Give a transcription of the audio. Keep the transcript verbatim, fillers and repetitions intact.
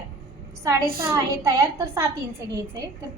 साडेसहा आहे तयार, तर सात इंच घ्यायचं आहे. तर.